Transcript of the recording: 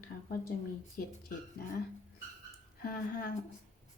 ค่ะก็จะมี77นะ55